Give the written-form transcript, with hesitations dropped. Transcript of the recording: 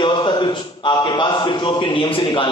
अवस्था आपके पास किरचॉफ के नियम से निकालने।